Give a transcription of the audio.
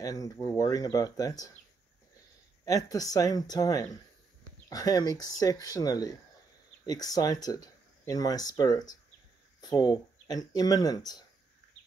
And we're worrying about that. At the same time, I am exceptionally excited in my spirit for an imminent